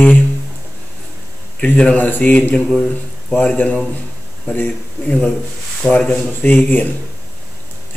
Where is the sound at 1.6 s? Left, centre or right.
Centre.